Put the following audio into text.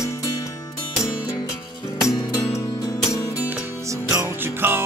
So don't you call.